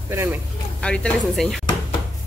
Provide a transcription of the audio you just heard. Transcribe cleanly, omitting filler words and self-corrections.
Espérenme, ahorita les enseño.